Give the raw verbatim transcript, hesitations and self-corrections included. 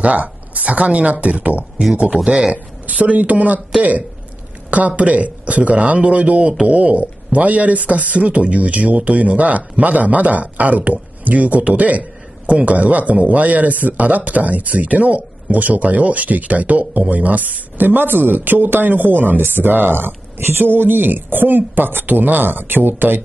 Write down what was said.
が盛んになっているということで、それに伴って CarPlay、それから Android Auto をワイヤレス化するという需要というのがまだまだあるということで、今回はこのワイヤレスアダプターについてのご紹介をしていきたいと思います。で、まず、筐体の方なんですが、非常にコンパクトな筐体。